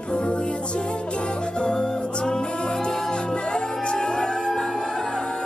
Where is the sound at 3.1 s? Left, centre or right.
Left.